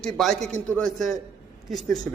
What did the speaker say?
বাইকে কিন্তু রয়েছে কিস্তির সুবিধা।